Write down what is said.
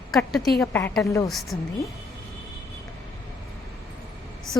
కట్టుతీగ ప్యాటర్న్లో వస్తుంది. సో.